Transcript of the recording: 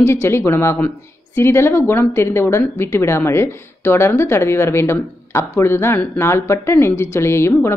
நெஞ்சுச்சளி குணமாகும். சிறிதளவு குணம் தெரிந்தவுடன் விட்டுவிடாமல் தொடர்ந்து தடவி வர வேண்டும். அப்பொழுதுதான் நாள்பட்ட நெஞ்சுச்சளியையும்.